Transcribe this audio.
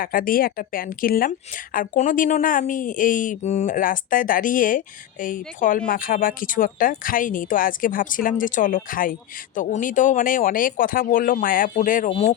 টাকা দিয়ে একটা প্যান কিনলাম। আর কোনো দিনও না আমি এই রাস্তায় দাঁড়িয়ে এই ফল মাখা বা কিছু একটা খাইনি। তো আজকে ভাবছিলাম যে চলো খাই। তো উনি তো মানে অনেক কথা বললো, মায়াপুরের অমুক।